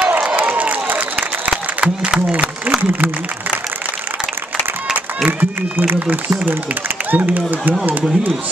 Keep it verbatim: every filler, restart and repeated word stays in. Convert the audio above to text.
Pass ball incomplete. Intended for number seven, Fabian Joe, but he is.